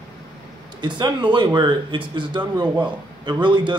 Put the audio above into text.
It's done in a way where it's done real well. It really does.